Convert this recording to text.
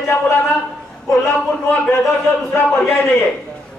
मुलांना कोल्हापूर किंवा बेळगावशिवाय दुसरा पर्याय नाहीये.